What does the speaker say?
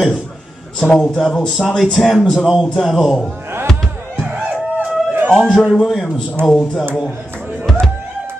Some old devil. Sally Timms, an old devil. Andre Williams, an old devil.